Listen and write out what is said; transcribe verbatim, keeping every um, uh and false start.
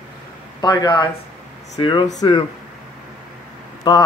Bye guys. See you real soon. Bye.